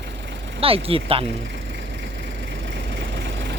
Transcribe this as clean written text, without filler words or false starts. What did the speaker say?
ได้กี่ตัน